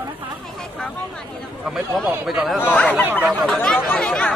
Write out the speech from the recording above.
เอาไม่พร้อมออกไปก่อนแล้วรอก่อนเลยรอก่อนเลย